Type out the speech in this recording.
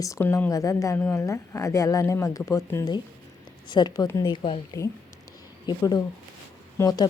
వేసుకున్నాం కదా, దానివల్ల అది అలానే మగ్గిపోతుంది, సరిపోతుంది ఈ క్వాలిటీ. ఇప్పుడు మూత.